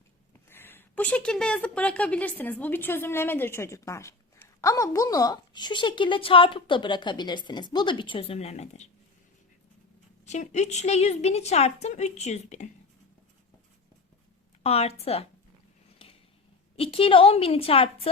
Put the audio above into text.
Bu şekilde yazıp bırakabilirsiniz. Bu bir çözümlemedir çocuklar. Ama bunu şu şekilde çarpıp da bırakabilirsiniz. Bu da bir çözümlemedir. Şimdi 3 ile 100 bini çarptım. 300 bin. Artı. 2 ile 10 bini çarptım.